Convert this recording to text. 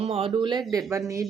หมอดูเลขเด็ดวันนี้